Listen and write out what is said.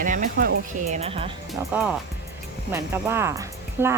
เนี่ยไม่ค่อยโอเคนะคะ แล้วก็ เหมือนกับว่าราก